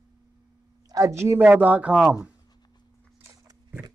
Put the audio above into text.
At gmail.com.